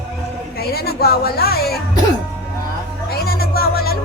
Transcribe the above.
Kaya na nagwawala eh. Ha? Kaya na nagwawala.